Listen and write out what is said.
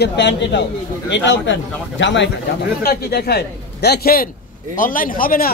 Pant, এটাও pant, জামা, এটা জামা। কি দেখায় দেখেন, অনলাইন হবে না।